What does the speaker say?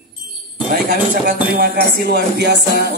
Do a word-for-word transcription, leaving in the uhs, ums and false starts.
Baik, kami ucapkan terima kasih luar biasa.